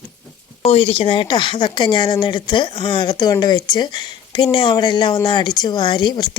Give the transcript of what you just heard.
പോയിരിക്കുന്നത് കേട്ടോ. അതൊക്കെ ഞാനൊന്നെടുത്ത് അകത്ത് കൊണ്ട് വെച്ച് പിന്നെ അവിടെ എല്ലാം ഒന്ന് അടിച്ച് വാരി വൃത്തി.